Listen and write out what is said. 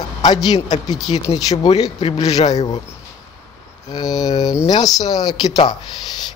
Один аппетитный чебурек, приближаю его, мясо кита.